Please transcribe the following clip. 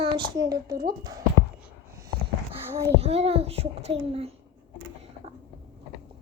Şimdi durup. Ay, hala şoktayım ben.